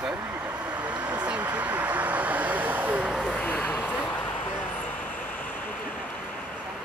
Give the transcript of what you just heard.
The same trees. Is it? Yeah.